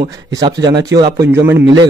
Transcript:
हिसाब से जाना चाहिए और आपको एंजॉयमेंट मिलेगा।